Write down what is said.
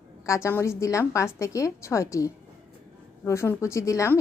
কাঁচামরিচ দিলাম 5 থেকে 6টি, রসুন কুচি দিলাম।